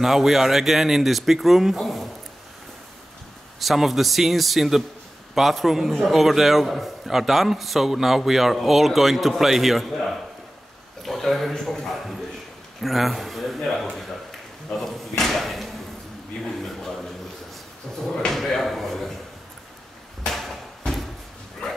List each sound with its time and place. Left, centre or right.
0.0 s a man's voice: centre
3.5 s a man's voice: centre
11.0 s a sound: centre
18.0 s drawer open or close: centre
18.4 s a sound: centre
20.9 s slam: centre